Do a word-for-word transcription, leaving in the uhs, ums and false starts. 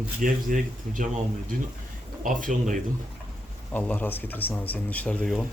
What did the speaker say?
Gebze'ye gittim cam almaya. Dün Afyon'daydım. Allah rast getirsin abi, senin işler de yoğun.